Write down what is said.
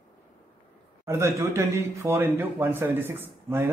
അടുത്തത് 224 into 176 minus.